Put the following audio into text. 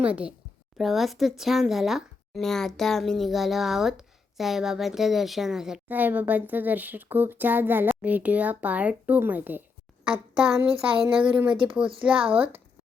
मध्ये. प्रवास तर छान झाला आणि आता आम्ही निघालो आहोत साईबाबांच्या दर्शनासाठी. साईबाबांचं दर्शन खूप छान झालं. भेटूया पार्ट 2 मध्ये. आत्ता आम्ही साईनगरीमध्ये पोहोचलो आहोत.